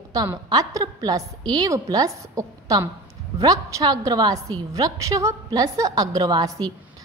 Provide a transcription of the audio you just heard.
अत्र प्लस एव प्लस उक्तम। वृक्षाग्रवासी, वृक्ष प्लस अग्रवासी।